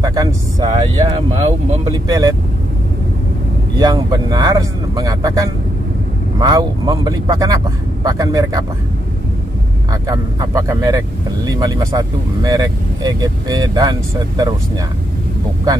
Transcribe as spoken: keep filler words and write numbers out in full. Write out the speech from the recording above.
Mengatakan saya mau membeli pelet. Yang benar mengatakan mau membeli pakan apa? Pakan merek apa? Akan, apakah merek lima lima satu, merek E G P, dan seterusnya. Bukan.